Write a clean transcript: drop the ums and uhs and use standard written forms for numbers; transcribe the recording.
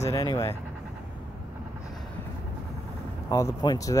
It anyway? All the points are